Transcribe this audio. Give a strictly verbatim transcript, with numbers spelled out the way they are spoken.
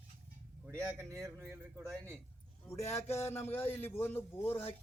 ಕುಡಿಯಾಕ ನೀರ್ನು ಇಲ್ರಿ ಕುಡಾಯ್ನಿ. ಕುಡಿಯಾಕ ನಮ್ಗ ಇಲ್ಲಿ ಒಂದು ಬೋರ್ ಹಾಕಿ.